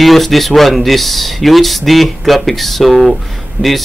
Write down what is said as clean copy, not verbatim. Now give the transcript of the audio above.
Use this one, this UHD graphics. So this